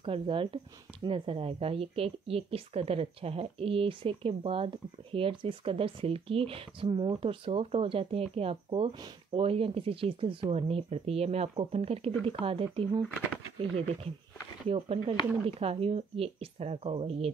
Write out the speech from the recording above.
का रिज़ल्ट नज़र आएगा। ये किस कदर अच्छा है। ये इसे के बाद हेयर्स इस कदर सिल्की, स्मूथ और सॉफ्ट हो जाते हैं कि आपको ऑयल या किसी चीज़ की ज़रूरत नहीं पड़ती है। मैं आपको ओपन करके भी दिखा देती हूँ। ये देखें, ये ओपन करके मैं दिखा रही हूँ, ये इस तरह का होगा। ये।